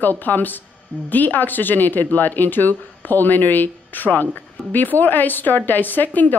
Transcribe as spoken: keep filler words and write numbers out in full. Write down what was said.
Pumps deoxygenated blood into pulmonary trunk. Before I start dissecting the